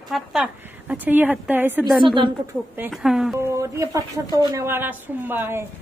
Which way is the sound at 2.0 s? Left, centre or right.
Centre.